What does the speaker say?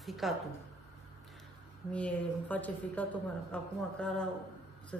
Ficatul. Mie îmi face ficatul acum ca la, să